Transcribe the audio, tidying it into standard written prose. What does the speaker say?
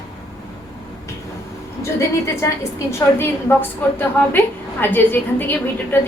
যদি নিতে চান স্ক্রিনশট দিয়ে ইনবক্স করতে হবে। আর যে যেখান থেকে ভিডিওটা